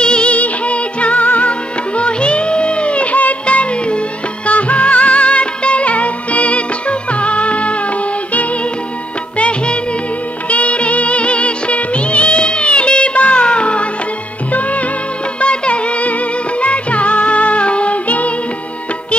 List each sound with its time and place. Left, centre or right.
0.0 s music: left
2.0 s music: left
9.4 s music of bollywood: left
10.5 s music: left
15.4 s music of bollywood: left
16.6 s music: left